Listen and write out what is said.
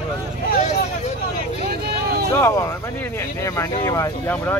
Zahvalno, ma nije, nema, ja mu.